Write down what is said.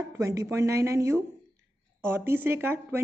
20.99 U और तीसरे का।